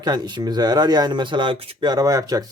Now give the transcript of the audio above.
İşimize yarar. Yani mesela küçük bir araba yapacaksınız.